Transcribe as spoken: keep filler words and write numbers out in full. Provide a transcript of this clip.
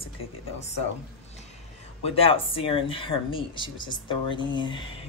To cook it though, so without searing her meat, she would just throw it in.